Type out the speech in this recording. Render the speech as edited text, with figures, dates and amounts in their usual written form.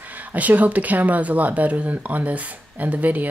I sure hope the camera is a lot better than on this and the video.